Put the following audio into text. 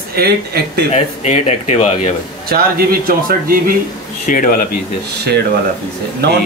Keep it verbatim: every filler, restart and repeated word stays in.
Eight active. S eight active आ गया भाई। चार जीबी चौसठ जीबी। शेड वाला पीस है। शेड वाला पीस है। नॉन।